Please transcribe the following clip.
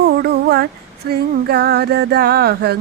കൂടുവാൻ ശൃംഗാരദാഹ.